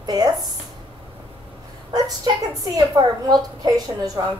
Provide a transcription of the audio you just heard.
Fifths. Let's check and see if our multiplication is wrong.